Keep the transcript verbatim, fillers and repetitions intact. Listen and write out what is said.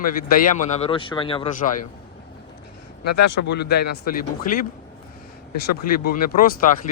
Ми віддаємо на вирощування врожаю. На те, щоб у людей на столі був хліб, і щоб хліб був не просто, а хліб.